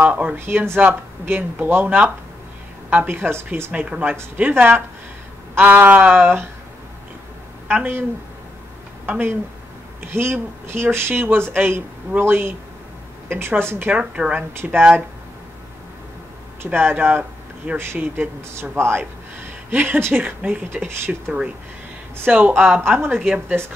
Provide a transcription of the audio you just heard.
Or he ends up getting blown up because Peacemaker likes to do that. I mean, he or she was a really interesting character, and too bad he or she didn't survive to make it to issue 3. So I'm going to give this